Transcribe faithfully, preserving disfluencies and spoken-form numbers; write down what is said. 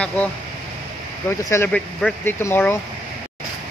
Ako. Going to celebrate birthday tomorrow.